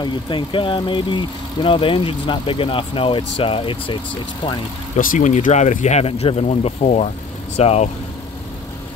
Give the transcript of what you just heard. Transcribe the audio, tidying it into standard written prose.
You'd think maybe, you know, the engine's not big enough. No, it's plenty. You'll see when you drive it if you haven't driven one before. So.